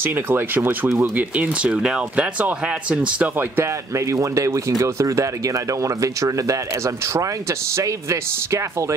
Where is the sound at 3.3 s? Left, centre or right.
Right.